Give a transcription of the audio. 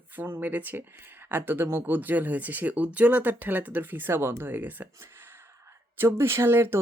Phone মেরেছে আর তোদের মুখ উজ্জ্বল হয়েছে। সেই উজ্জ্বলতার ঠেলায় তোদের ভিসা বন্ধ হয়ে গেছে। 24 সালের।